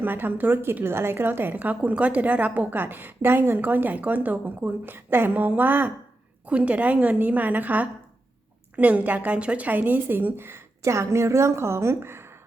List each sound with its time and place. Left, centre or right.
0.0 s a woman's voice: right
10.9 s a woman's voice: right